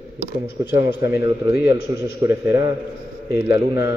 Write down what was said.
Y como escuchamos también el otro día, el sol se oscurecerá, la luna